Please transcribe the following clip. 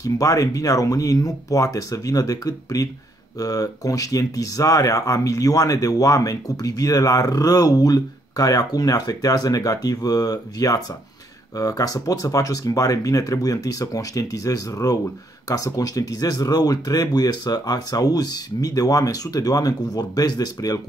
Schimbare în bine a României nu poate să vină decât prin conștientizarea a milioane de oameni cu privire la răul care acum ne afectează negativ viața. Ca să poți să faci o schimbare în bine, trebuie întâi să conștientizezi răul. Ca să conștientizezi răul, trebuie să auzi mii de oameni, sute de oameni cum vorbesc despre el, cum